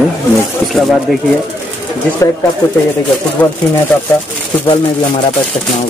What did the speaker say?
इसके बाद देखिए जिस टाइप का आपको चाहिए, देखिए फुटबॉल थीम है तो आपका फुटबॉल में भी हमारा पास चश्मा।